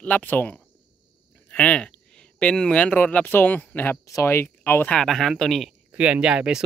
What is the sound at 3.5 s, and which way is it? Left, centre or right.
Speech, left.